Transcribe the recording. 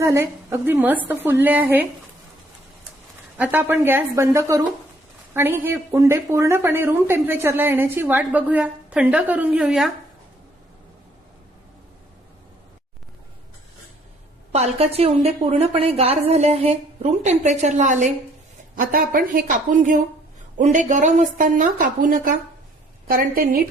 झाले, अगदी मस्त फुलले आहे. आता आपण गॅस बंद करू आणि हे उंडे पूर्णपणे रूम टेम्परेचरला येण्याची वाट बघूया, थंड करून घेऊया. पालकाचे उंडे पूर्णपणे गार झाले आहे, रूम टेम्परेचरला आले. आता आपण हे कापून घेऊ. उंडे गरम असताना कापू नका, कारण ते नीट.